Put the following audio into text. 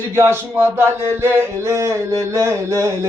Yaşıma da le le le le le le.